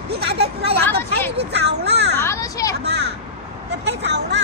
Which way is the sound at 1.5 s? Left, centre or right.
Right.